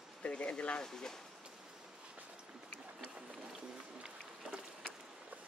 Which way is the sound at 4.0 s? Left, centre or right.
Right.